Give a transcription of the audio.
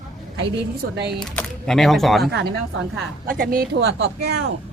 ขายดีที่สุดใน ในแม่ฮ่องสอน ค่ะในแม่ฮ่องสอนค่ะ ก็จะมีถั่วกรอบแก้ว